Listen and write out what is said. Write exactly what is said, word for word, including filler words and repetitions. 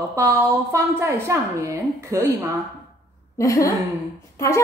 包放在上面可以吗？ 음. 다시.